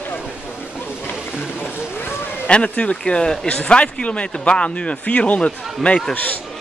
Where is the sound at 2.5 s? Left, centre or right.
Left.